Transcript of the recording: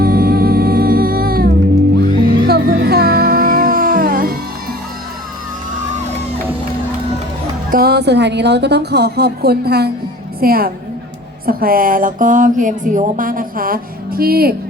ขอบคุณค่ะ ก็สุดท้ายนี้เราก็ต้องขอขอบคุณทางสยามสแควร์แล้วก็ PMCU มากๆนะคะ ที่